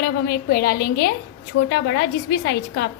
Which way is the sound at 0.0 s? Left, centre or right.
Left.